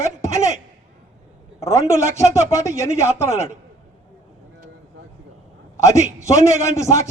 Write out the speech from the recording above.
వెంటనే 2 లక్షలతో పాటు ఎన్ని చేస్తానన్నాడు. అది సోనియా గాంధీ సాక్షి.